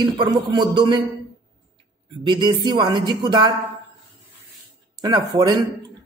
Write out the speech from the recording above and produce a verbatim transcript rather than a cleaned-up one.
प्रमुख मुद्दों में विदेशी वाणिज्यिक उधार, है ना, फॉरेन।